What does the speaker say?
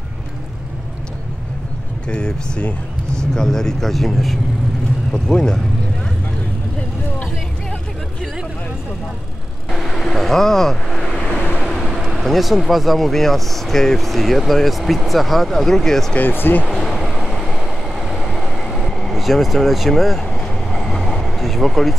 KFC z Galerii Kazimierz. Podwójne. Aha. To nie są dwa zamówienia z KFC. Jedno jest Pizza Hut, a drugie jest KFC. Idziemy z tym, lecimy. Gdzieś w okolicy.